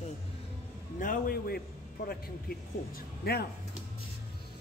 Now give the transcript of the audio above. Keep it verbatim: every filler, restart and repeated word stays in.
So nowhere where product can get caught. Now,